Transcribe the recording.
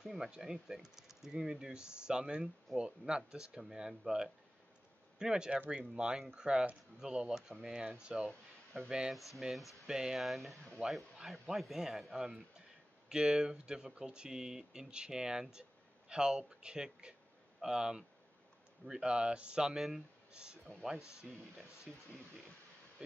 Pretty much anything. You can even do summon. Well, not this command, but pretty much every Minecraft vanilla command. So advancements, ban, why ban? Give, difficulty, enchant, help, kick, summon. Why seed? Seed's easy.